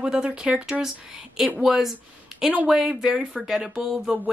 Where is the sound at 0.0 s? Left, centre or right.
Right.